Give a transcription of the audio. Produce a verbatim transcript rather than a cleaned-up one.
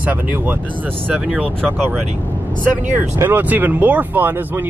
Have a new one. This is a seven-year-old truck already. Seven years. And what's even more fun is when you